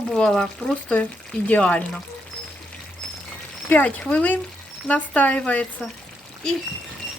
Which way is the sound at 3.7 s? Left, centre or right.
Left.